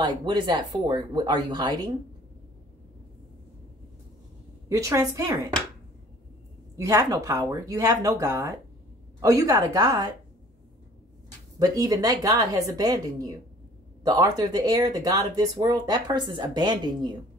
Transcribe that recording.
Like, what is that for? Are you hiding? You're transparent. You have no power. You have no God. Oh, you got a God. But even that God has abandoned you. The author of the air, the God of this world, that person's abandoned you.